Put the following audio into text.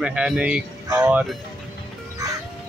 में है नहीं और।